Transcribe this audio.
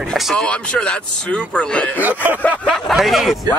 Oh, I'm sure that's super lit. Hey, Heath.